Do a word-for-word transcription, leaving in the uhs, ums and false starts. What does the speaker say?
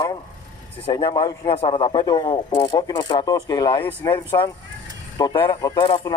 Στις εννιά Μαΐου χίλια εννιακόσια σαράντα πέντε, που ο Κόκκινος Στρατός και οι λαοί συνέδριψαν το, τέρα, το τέρας του.